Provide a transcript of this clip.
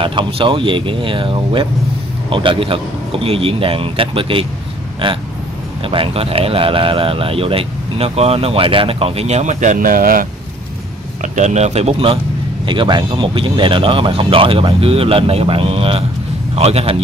Thông số về cái web hỗ trợ kỹ thuật cũng như diễn đàn Kaspersky. Các bạn có thể là vô đây, nó ngoài ra nó còn cái nhóm ở trên Facebook nữa. Thì các bạn có một cái vấn đề nào đó các bạn không rõ thì các bạn cứ lên đây các bạn hỏi các thành.